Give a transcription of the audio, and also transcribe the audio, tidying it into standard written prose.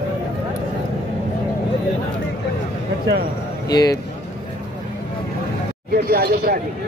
अच्छा। ये।